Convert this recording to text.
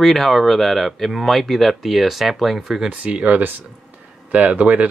Read, however, that it might be that the sampling frequency, or the way that